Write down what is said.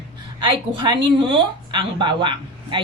Ay kuhanin mo ang bawang.